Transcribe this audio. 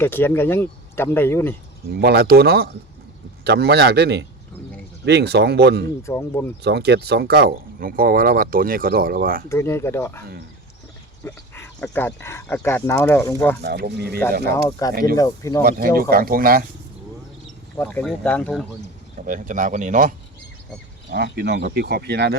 ก็เขียนก็ยังจำได้อยู่นี่ บ่หลายตัวเนาะ จำบ่ยากเด้นี่ วิ่ง 2 บน วิ่ง 2 บน 27 29 หลวงพ่อว่าแล้วว่าตัวใหญ่กระดอแล้วว่า ตัวใหญ่กระดอ อากาศหนาวแล้วหลวงพ่อ หนาวลมมี อากาศหนาว อากาศเย็นแล้ว พี่น้อง วัดแห่งอยู่กลางทุ่งนา วัดก็อยู่กลางทุ่ง เข้าไปจะหนาวกว่านี้เนาะ ครับ พี่น้องกับพี่ขอพี่นะเด้อ